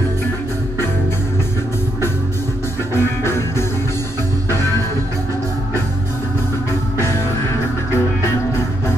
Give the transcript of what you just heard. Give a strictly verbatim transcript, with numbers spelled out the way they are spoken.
(no speech)